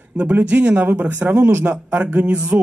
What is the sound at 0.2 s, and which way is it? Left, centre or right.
A man's voice, right.